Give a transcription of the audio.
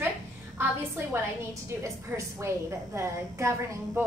Obviously, what I need to do is persuade the governing board.